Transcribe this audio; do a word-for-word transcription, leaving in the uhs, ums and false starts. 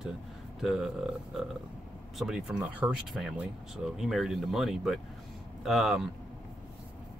To, to uh, uh, somebody from the Hearst family. So he married into money, but um,